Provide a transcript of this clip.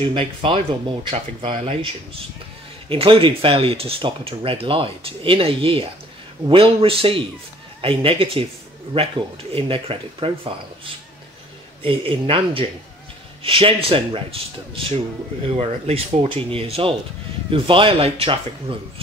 Who make 5 or more traffic violations, including failure to stop at a red light, in a year, will receive a negative record in their credit profiles. In Nanjing, Shenzhen residents who are at least 14 years old, who violate traffic rules.